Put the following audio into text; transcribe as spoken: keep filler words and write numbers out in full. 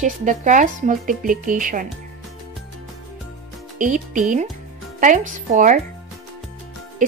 Is the cross multiplication. eighteen times four.